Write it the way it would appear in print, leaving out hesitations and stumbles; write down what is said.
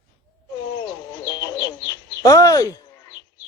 Hoy!